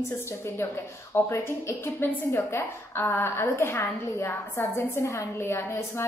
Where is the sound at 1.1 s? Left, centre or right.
Left.